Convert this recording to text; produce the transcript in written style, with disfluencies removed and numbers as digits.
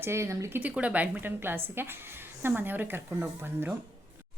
ನಮ್ಮ ಲಿಖಿತಿ ಕೂಡ ಬ್ಯಾಡ್ಮಿಂಟನ್ ಕ್ಲಾಸಿಗೆ ನಮ್ಮ ಮನೆಯವರೇ ಕರ್ಕೊಂಡೋಗಿ ಬಂದರು.